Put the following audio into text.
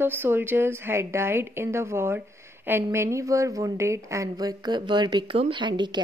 Of soldiers had died in the war and many were wounded and were become handicapped.